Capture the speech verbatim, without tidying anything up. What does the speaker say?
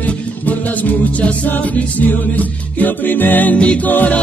Por las muchas aflicciones que oprimen mi corazón.